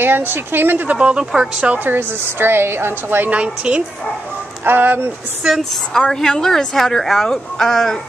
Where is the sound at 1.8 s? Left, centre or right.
Right.